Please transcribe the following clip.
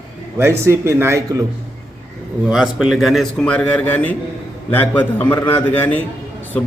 YCP నాయకులు వాసుపల్లి గణేష్ కుమార్ గారు కానీ, లేకపోతే అమర్నాథ్ కానీ,